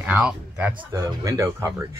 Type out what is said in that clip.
Out, that's the window coverage.